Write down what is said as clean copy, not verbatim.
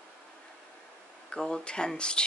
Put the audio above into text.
Gold tends